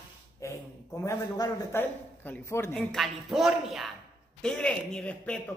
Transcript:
En, ¿cómo se llama el lugar donde está él? California. En California. Tigre, mi respeto.